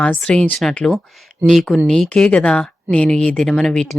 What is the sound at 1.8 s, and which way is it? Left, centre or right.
A woman's voice, centre.